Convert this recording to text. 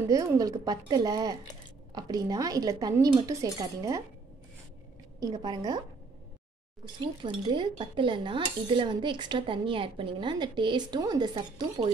வந்து உங்களுக்கு பத்தலை அப்படின்னா இதில் தண்ணி மட்டும் சேர்க்காதீங்க. இங்கே பாருங்கள், சூப் வந்து பத்தலைன்னா இதில் வந்து எக்ஸ்ட்ரா தண்ணி ஆட் பண்ணிங்கன்னா இந்த டேஸ்ட்டும் இந்த சத்தும் போயிடும்.